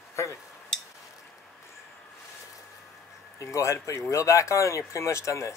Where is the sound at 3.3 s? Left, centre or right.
Left.